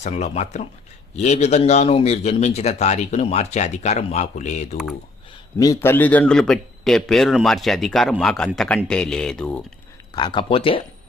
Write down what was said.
మాత్రం ఏ విధంగానూ మీరు జన్మించిన తారీఖును మార్చే అధికారం మాకు లేదు. మీ తల్లిదండ్రులు పెట్టే పేరును మార్చే అధికారం మాకు అంతకంటే లేదు. కాకపోతే